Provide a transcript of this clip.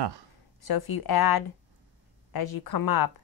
So if you add as you come up,